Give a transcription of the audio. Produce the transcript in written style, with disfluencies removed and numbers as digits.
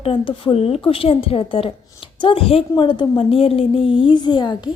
ಅಂತೂ ಫುಲ್ ಖುಷಿ ಅಂತ ಹೇಳ್ತಾರೆ. ಸೊ ಅದು ಹೇಗೆ ಮಾಡೋದು ಮನೆಯಲ್ಲಿನೇ ಈಸಿಯಾಗಿ.